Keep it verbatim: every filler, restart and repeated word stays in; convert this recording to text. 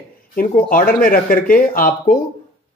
इनको ऑर्डर में रख करके आपको।